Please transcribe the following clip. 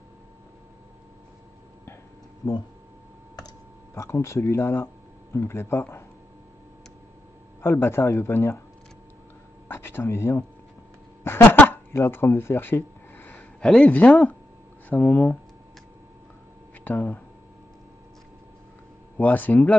Bon. Par contre, celui-là, là, il me plaît pas. Ah, le bâtard, il veut pas venir. Ah putain, mais viens. Il est en train de me faire chier. Allez, viens. C'est un moment. Putain. Ouais, c'est une blague.